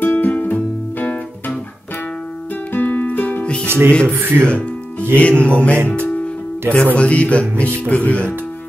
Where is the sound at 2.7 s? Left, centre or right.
Left.